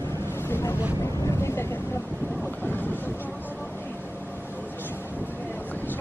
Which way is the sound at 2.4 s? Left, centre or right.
Left.